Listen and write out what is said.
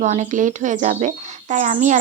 অনেক লেট হয়ে যাবে। তাই আমি আর